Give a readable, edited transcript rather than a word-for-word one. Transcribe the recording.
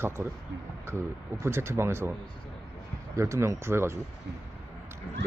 갔거든? 그 오픈 채팅방에서 12명 구해가지고.